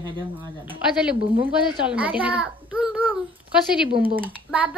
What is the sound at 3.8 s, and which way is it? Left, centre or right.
Speech, centre.